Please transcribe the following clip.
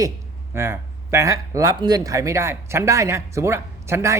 แต่ฮะรับเงื่อนไขไม่ได้ ฉันได้นะ สมมติว่าฉันได้